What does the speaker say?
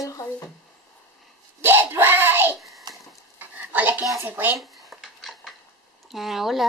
Get right. Hola, ¿qué hace, Gwen? Ah, hola.